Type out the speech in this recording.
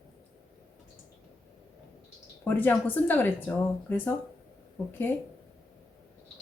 버리지 않고 쓴다 그랬죠. 그래서 이렇게.